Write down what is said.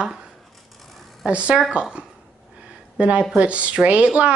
A circle. Then I put straight lines.